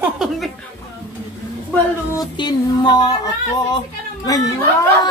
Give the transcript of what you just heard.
Balutin mo ako. Maniwala.